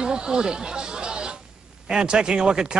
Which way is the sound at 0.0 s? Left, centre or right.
Centre.